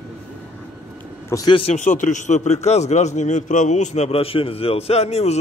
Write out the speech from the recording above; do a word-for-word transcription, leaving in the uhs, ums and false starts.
Просто есть семьсот тридцать шестой приказ, граждане имеют право устное обращение сделать. А они вызывают.